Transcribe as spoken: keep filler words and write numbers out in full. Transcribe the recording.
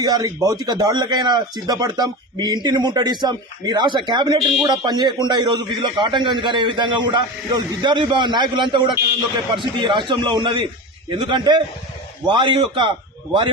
గారిని భౌతిక దాడులకైనా సిద్ధపడతాం, మీ ఇంటిని ముట్టడిస్తాం, మీ రాష్ట్ర కేబినెట్ కూడా పనిచేయకుండా ఈ రోజు విధులకు ఆటంకం కలిగే విధంగా కూడా ఈరోజు విద్యార్థి విభాగ నాయకులంతా కూడా కదం పరిస్థితి ఈ రాష్ట్రంలో ఉన్నది. ఎందుకంటే వారి యొక్క వారి.